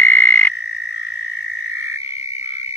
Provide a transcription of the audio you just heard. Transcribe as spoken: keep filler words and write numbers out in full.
(no speech)